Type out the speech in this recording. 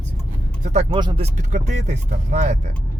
Це так, можна десь підкотитись там, знаєте.